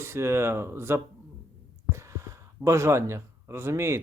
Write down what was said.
За бажаннях, розумієте?